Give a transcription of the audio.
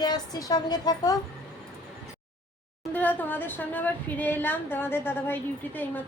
আসছি, সঙ্গে থাকো। বন্ধুরা, তোমাদের সামনে আবার ফিরে এলাম। তোমাদের দাদাভাই ডিউটিতে এইমাত্র।